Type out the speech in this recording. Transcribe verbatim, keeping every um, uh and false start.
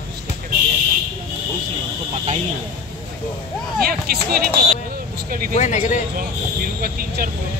होश नहीं, उनको पता ही नहीं है। ये किसको नहीं पता उसका डिफेंस। वीरू का तीन चार।